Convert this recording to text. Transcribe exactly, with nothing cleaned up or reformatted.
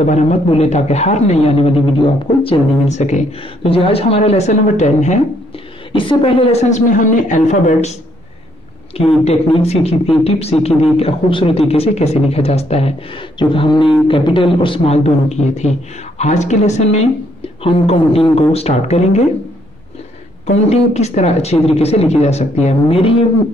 दबाना मत भूलें ताकि हर नई आने वाली वीडियो आपको जल्दी मिल सके। तो जी आज हमारा lesson number ten है। इससे पहले लेसन में हमने अल्फ़ाबेट्स की टेक्निक सीखी थी, टिप्स सीखी थी कि खूबसूरत तरीके से कैसे लिखा जाता है, जो कि हमने कैपिटल और स्मॉल दोनों किए थे। आज के लेसन में हम काउंटिंग को स्टार्ट करेंगे। काउंटिंग किस तरह अच्छे तरीके से लिखी जा सकती है। मेरी।